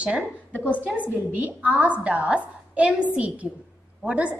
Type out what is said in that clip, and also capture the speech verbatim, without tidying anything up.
The questions will be asked as M C Q. What does